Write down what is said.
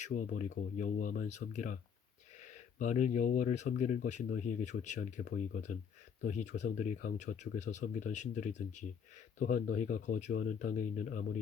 치워버리고 여호와만 섬기라. 만일 여호와를 섬기는 것이 너희에게 좋지 않게 보이거든 너희 조상들이 강 저쪽에서 섬기던 신들이든지 또한 너희가 거주하는 땅에 있는 아모리.